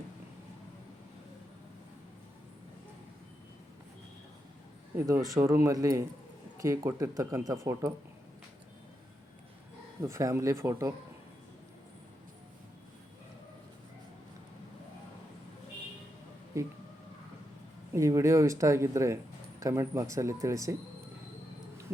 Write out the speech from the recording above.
ಇದು ಶೋರೂಮಲ್ಲಿ ಕೀ ಕೊಟ್ಟಿರ್ತಕ್ಕಂಥ ಫೋಟೋ. ಇದು ಫ್ಯಾಮಿಲಿ ಫೋಟೋ. ಈ ವಿಡಿಯೋ ಇಷ್ಟ ಆಗಿದ್ದರೆ ಕಮೆಂಟ್ ಬಾಕ್ಸಲ್ಲಿ ತಿಳಿಸಿ.